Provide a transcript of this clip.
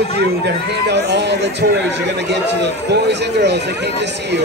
You to hand out all the toys you're going to give to the boys and girls that came to see you.